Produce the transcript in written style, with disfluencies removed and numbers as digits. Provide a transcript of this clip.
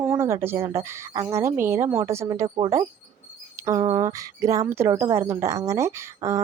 Phone cut ചെയ്യുന്നുണ്ട്. അങ്ങനെ മീര മോട്ടോസിമിന്റെ കൂടെ ഗ്രാമത്തിലോട്ട് വരുന്നുണ്ട്. അങ്ങനെ.